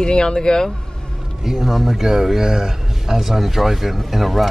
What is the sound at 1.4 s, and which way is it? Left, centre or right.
A man's voice, centre.